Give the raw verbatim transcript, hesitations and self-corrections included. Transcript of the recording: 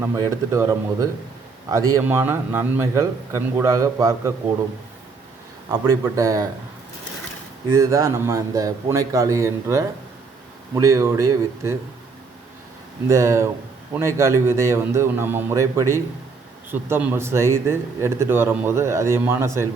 நம்ம எடுத்துகிட்டு வரும்போது அதிகமான நன்மைகள் கண்கூடாக பார்க்கக்கூடும். அப்படிப்பட்ட இதுதான் நம்ம இந்த பூனைக்காளி என்ற மூலிகையுடைய வித்து. இந்த பூனைக்காளி விதையை வந்து நம்ம முறைப்படி சுத்தம் செய்து எடுத்துகிட்டு வரும்போது அதிகமான செயல்.